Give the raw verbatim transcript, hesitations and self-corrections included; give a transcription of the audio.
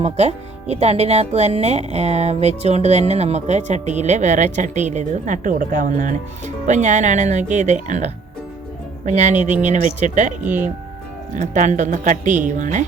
നമുക്ക് ഈ തണ്ടിനകത്ത് തന്നെ വെച്ചുകൊണ്ട് തന്നെ നമുക്ക് ചട്ടിയിൽ, വേറെ ചട്ടിയിൽ ഇത് നട്ടു കൊടുക്കാവുന്നതാണ്. അപ്പോൾ ഞാനാണെങ്കിൽ നോക്കി, ഇത് ഉണ്ടോ, അപ്പോൾ ഞാനിതിങ്ങനെ വെച്ചിട്ട് ഈ തണ്ടൊന്ന് കട്ട് ചെയ്യുവാണ്.